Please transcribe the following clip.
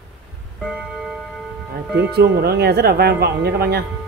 Đấy, tiếng chuông của nó nghe rất là vang vọng nha các bác nhá.